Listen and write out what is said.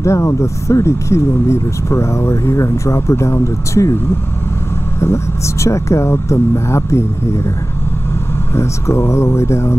Down to 30 kilometers per hour here and drop her down to 2. And let's check out the mapping here. Let's go all the way down.